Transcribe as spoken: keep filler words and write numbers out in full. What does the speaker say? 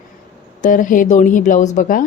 तर हे दोन्ही ब्लाऊज बघा.